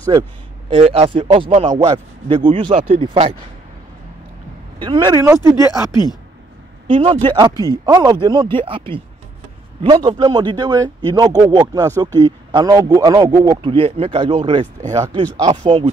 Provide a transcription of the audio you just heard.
Sef, as a husband and wife, they go use am take dey fight. Mary no still dey happy. E no dey happy. All of them no dey happy. Lot of them on the day wey e no go work now, say, "Okay, I no go work today, make I just rest, at least have fun with."